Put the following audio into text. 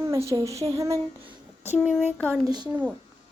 Meselesi hemen Timmy ve kardeşini bul.